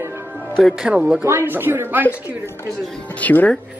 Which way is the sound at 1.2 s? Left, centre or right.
Right.